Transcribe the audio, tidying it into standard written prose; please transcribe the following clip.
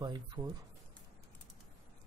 54.